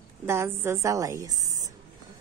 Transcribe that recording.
das azaleias.